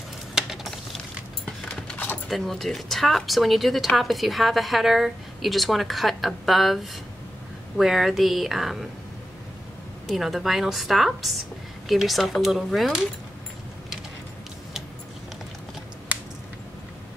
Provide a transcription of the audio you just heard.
Then we'll do the top. So when you do the top, if you have a header, you just want to cut above where the vinyl stops. Give yourself a little room.